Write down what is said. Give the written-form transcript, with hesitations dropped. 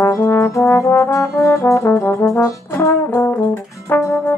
(no speech)